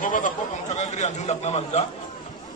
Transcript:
Dako pangchakagri an·ching dakna man·ja.